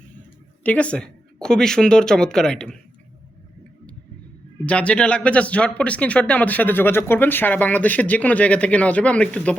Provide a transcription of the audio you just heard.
ঠিক আছে, খুবই সুন্দর চমৎকার আইটেম। যার যেটা লাগবে জাস্ট ঝটপট স্ক্রিনশট নিয়ে আমাদের সাথে যোগাযোগ করবেন। সারা বাংলাদেশের যে কোনো জায়গা থেকে নেওয়া যাবে। আমরা একটু।